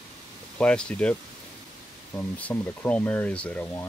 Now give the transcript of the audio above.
the Plasti Dip from some of the chrome areas that I want.